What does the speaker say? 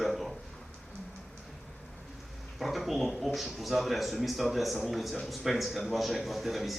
Протоколом обшуку за адресою міста Одеса, вулиця Успенська, 2Ж, квартира.